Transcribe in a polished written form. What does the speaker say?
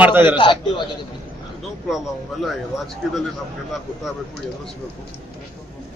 ಮಾಡ್ತಾ ಇದ್ದಾರೆ sir. No problem. ಅವೆಲ್ಲ ರಾಜಕೀಯದಲ್ಲಿ ನಮಗೆಲ್ಲ ಗೊತ್ತಾಗಬೇಕು, ಎದುರಿಸಬೇಕು.